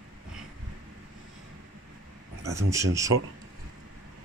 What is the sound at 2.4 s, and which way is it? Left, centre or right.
Speech, centre.